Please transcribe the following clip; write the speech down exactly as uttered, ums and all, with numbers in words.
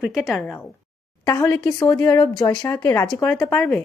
ক্রিকেটাররাও। তাহলে কি সৌদি আরব জয় শাহকে রাজি করাতে পারবে?